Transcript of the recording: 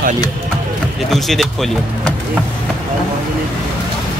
खाली है, ये दूसरी देग खोलिए।